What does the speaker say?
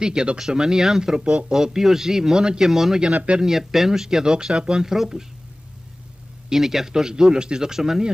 Και δοξομανή άνθρωπο ο οποίος ζει μόνο και μόνο για να παίρνει επένους και δόξα από ανθρώπους. Είναι και αυτός δούλος της δοξομανίας.